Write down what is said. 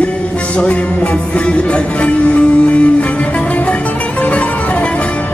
Η ζωή μου φυλακή.